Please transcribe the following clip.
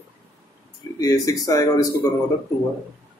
ये 6 आएगा और इसको करूँगा तो 2 आएगा।